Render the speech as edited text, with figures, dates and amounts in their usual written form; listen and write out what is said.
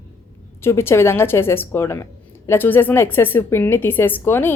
చూపించే విధంగా చేసేసుకోవడమే. ఇలా చూసేసుకున్న ఎక్సెసివ్ పిండిని తీసేసుకొని.